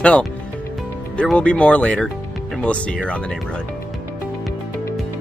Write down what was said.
So there will be more later, and we'll see you around the neighborhood.